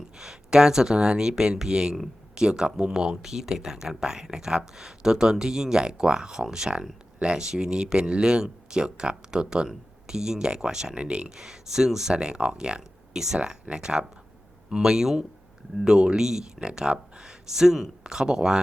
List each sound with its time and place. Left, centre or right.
0.2 s speech: centre
11.4 s speech: centre
12.1 s speech: centre